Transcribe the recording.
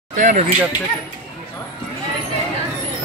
Band or have you got tickets?